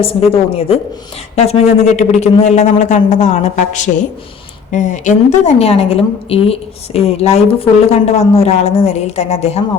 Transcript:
Personally തോന്നിയത്. Jasmine ചെന്ന് കെട്ടിപ്പിടിക്കുന്നു എല്ലാം നമ്മൾ കണ്ടതാണ്. പക്ഷേ എന്ത് തന്നെയാണെങ്കിലും ഈ ലൈവ് ഫുള്ള് കണ്ട് വന്ന ഒരാളെന്ന നിലയിൽ തന്നെ അദ്ദേഹം